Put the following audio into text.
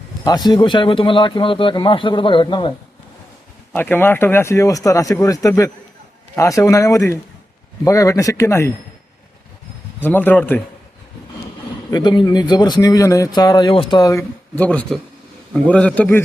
अशी गोशाळेमध्ये तुम्हाला किंवा महाराष्ट्रात कुठे बघा भेटणार नाही. अख्ख्या महाराष्ट्रामध्ये अशी व्यवस्था आणि अशी गुराची तब्येत अशा उन्हाळ्यामध्ये बघायला भेटणं शक्य नाही असं मला तर वाटतंय. एकदम जबरदस्त नियोजन आहे, चारा व्यवस्था जबरदस्त आणि गुराच्या तब्येत.